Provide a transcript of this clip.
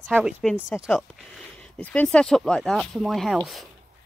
How it's been set up. It's been set up like that for my health.